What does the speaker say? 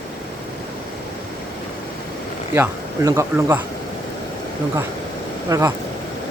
야, 얼른 가, 얼른 가. 얼른 가. 빨리 가.